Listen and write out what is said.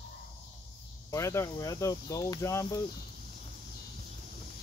We're at the old John boat.